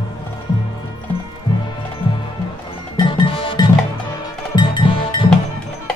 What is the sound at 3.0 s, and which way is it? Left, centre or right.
Music, centre.